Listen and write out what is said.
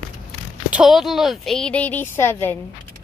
Total of 887.